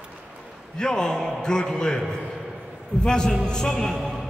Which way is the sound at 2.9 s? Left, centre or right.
Centre.